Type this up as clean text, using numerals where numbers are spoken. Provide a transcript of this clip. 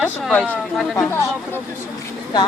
Ввечері, напевно. Так.